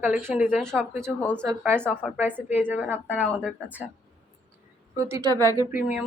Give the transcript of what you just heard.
Collection, design সব কিছু wholesale price, offer প্রাইসে পেয়ে যাবেন আপনারা আমাদের কাছে। প্রতিটা ব্যাগের প্রিমিয়াম।